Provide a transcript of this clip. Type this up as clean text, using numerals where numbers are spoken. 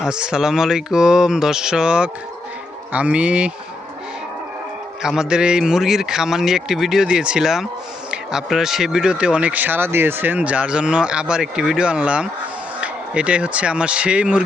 আসসালামু আলাইকুম দর্শক, আমি আমাদের এই মুরগির খামার নিয়ে একটি ভিডিও দিয়েছিলাম। আপনারা সেই ভিডিওতে অনেক সাড়া দিয়েছেন, যার জন্য আবার একটি ভিডিও আনলাম। এটাই হচ্ছে আমার সেই মুরগি।